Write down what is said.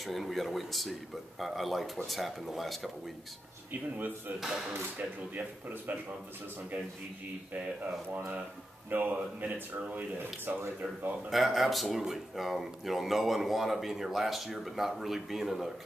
We got to wait and see, but I liked what's happened the last couple of weeks. Even with the tough early schedule, do you have to put a special emphasis on getting Gigi, Juanna, Noah minutes early to accelerate their development? Absolutely. You know, Noah and Juanna being here last year, but not really being in a